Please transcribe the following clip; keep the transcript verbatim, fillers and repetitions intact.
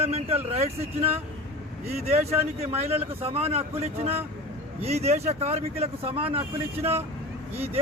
Fundamental rights ఇచ్చిన, ఈ దేశానికి మహిళలకు సమాన హక్కులు ఇచ్చిన, ఈ దేశ కార్మికులకు సమాన హక్కులు ఇచ్చిన, ఈ.